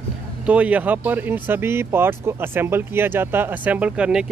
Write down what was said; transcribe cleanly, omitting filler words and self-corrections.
तो यहाँ पर इन सभी पार्ट्स को असेंबल किया जाता है। असेंबल करने के